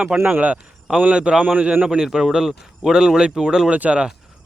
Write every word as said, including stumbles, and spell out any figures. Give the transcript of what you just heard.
பண்ணாங்களா? அவங்களாம் இப்போ ராமானுஜன் என்ன பண்ணியிருப்பார்? உடல் உடல் உழைப்பு, உடல் உழைச்சாரா?